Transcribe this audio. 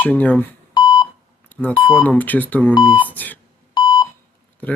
Над фоном в чистому місці.